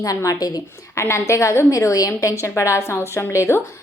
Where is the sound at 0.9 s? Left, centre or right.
Left.